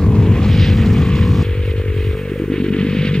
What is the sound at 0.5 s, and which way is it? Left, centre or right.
Vehicle, centre.